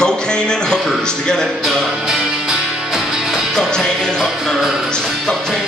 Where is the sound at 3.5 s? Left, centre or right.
Centre.